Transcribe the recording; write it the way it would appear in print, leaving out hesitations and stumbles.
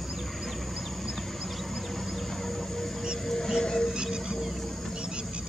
(no speech)